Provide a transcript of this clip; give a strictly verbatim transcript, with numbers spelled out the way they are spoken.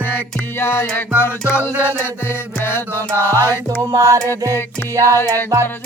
দেখিয়া একবার জল ঢেলে দে বেদনায়। তোমার দেখিয়া একবার।